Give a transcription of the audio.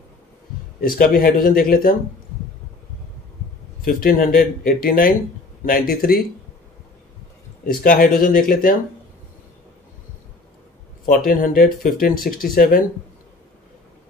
इसका भी हाइड्रोजन देख लेते हैं हम, 1589, 93। इसका हाइड्रोजन देख लेते हैं हम, 1400, 1567।